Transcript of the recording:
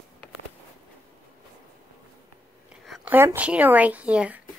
I have Cheeto right here.